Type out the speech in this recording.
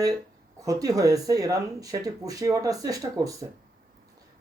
ক্ষতি হয়েছে, ইরান সেটি পুষিয়ে ওঠার চেষ্টা করছে।